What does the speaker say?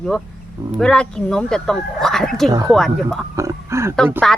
อยู่ เวลากินนมจะต้องขวด กินขวดอยู่ ต้องตัด